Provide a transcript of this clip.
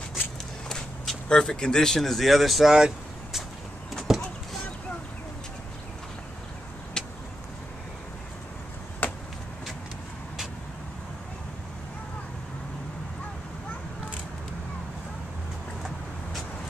Perfect condition is the other side.